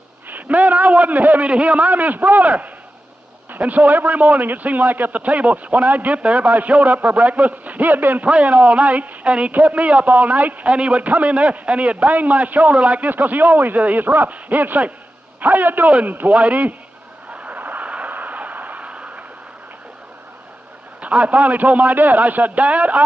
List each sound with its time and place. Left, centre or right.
0.3 s a man's voice: right
17.3 s vehicle: right
21.0 s speech: centre